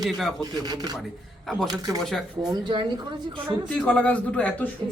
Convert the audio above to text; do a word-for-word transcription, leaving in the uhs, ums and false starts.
এটা হতে হতে পারে। আর বসাচ্ছে বসা। কম জার্নি করেছি কলা। সত্যি কলা গাছ দুটো এত সুন্দর।